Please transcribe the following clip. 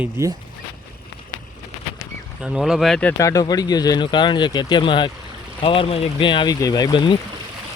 દઈએ. અને ઓલો ભાઈ અત્યારે ટાઢો પડી ગયો છે, એનું કારણ છે કે અત્યારમાં સવારમાં એક ભેં આવી ગઈ ભાઈબંધની.